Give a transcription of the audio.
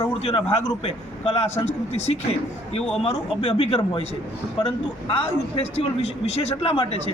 પ્રવૃત્તિઓના ભાગરૂપે કલા સંસ્કૃતિ શીખે એવું અમારું અભિગમ હોય છે. પરંતુ આ યુથ ફેસ્ટિવલ વિશેષ એટલા માટે છે.